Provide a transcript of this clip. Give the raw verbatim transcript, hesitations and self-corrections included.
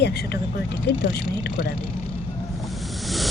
একশো টাকা করে টিকিট, দশ মিনিট ঘোরাবে।